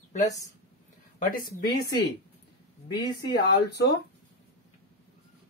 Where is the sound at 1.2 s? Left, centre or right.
Left.